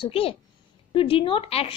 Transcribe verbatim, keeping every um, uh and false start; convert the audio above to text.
Okay, to denote action.